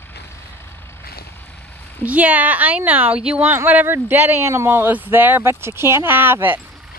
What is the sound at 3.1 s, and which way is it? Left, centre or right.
Speech, centre.